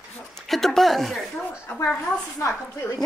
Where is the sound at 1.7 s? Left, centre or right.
Left.